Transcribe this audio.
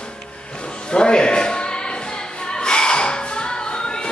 Try it.